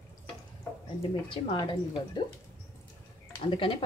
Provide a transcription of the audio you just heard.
ఎండుమిర్చి మాడనివ్వద్దు, అందుకని.